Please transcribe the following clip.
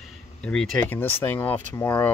Gonna be taking this thing off tomorrow.